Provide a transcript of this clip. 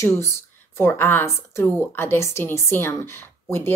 Choose for us through a destiny scene. With